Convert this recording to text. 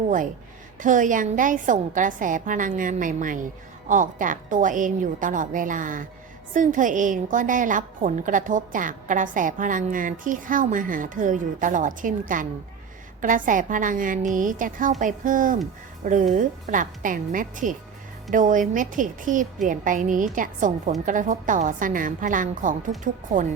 ด้วย เธอยังได้ส่งกระแสพลังงานใหม่ๆ ออกจากตัวเองอยู่ตลอดเวลา ซึ่งเธอเองก็ได้รับผลกระทบจากกระแสพลังงานที่เข้ามาหาเธออยู่ตลอดเช่นกัน กระแสพลังงานนี้จะเข้าไปเพิ่ม หรือปรับแต่งแมทริกซ์โดยแมทริกซ์ที่เปลี่ยนไปนี้จะส่งผลกระทบต่อสนามพลังของทุกๆคน